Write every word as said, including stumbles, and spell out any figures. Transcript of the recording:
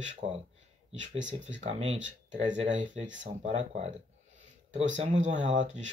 Escola, especificamente trazer a reflexão para a quadra. Trouxemos um relato de